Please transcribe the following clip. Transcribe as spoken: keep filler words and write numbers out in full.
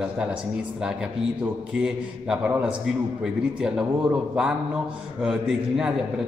Realtà la sinistra ha capito che la parola sviluppo e i diritti al lavoro vanno eh, declinati a